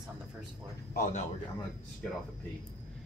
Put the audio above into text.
On the first floor. Oh no, I'm gonna get off at P.